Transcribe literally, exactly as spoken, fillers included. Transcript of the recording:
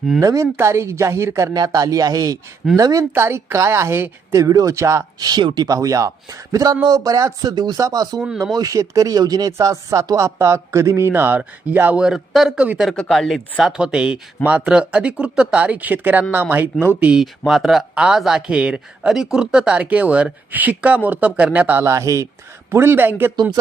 नवीन तारीख जाहीर करण्यात आली आहे. नवीन तारीख काय आहे ते व्हिडिओच्या शेवटी पाहूया. मित्रांनो, बऱ्याच दिवसापासून नमो शेतकरी योजनेचा सातवा हप्ता कधी मिळणार यावर तर्कवितर्क काढले जात होते. मात्र अधिकृत तारीख शेतकऱ्यांना माहीत नव्हती. मात्र आज अखेर अधिकृत तारखेवर शिक्कामोर्तब करण्यात आला आहे. पुढील बँकेत तुमचं.